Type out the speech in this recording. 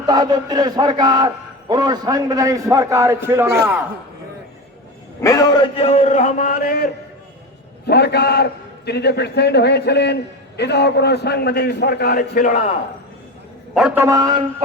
তাজউদ্দিনের সরকার কোন সাংবিধানিক সরকার ছিল না। মেজর জিয়াউর রহমানের সরকার, তিনি যে প্রেসিডেন্ট হয়েছিলেন, এটাও কোন সাংবিধানিক সরকার ছিল না। বর্তমান।